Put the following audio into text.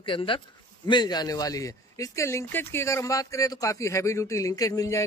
के अंदर मिल जाने वाली है। इसके लिंकेज की अगर हम बात करें तो काफ़ी heavy duty linkage मिल जाएगा।